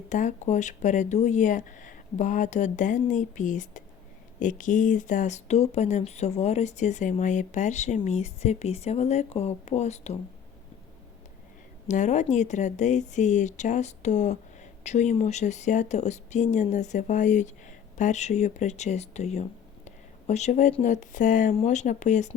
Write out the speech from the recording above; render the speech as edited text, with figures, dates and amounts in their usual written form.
Також передує багатоденний піст, який за ступенем суворості займає перше місце після Великого посту. В народній традиції часто чуємо, що свято Успіння називають першою Пречистою. Очевидно, це можна пояснити.